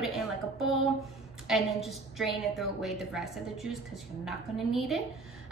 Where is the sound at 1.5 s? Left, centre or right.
Centre.